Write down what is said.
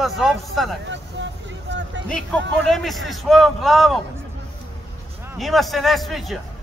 Za opstanak. Niko ko ne misli svojom glavom, njima se ne sviđa.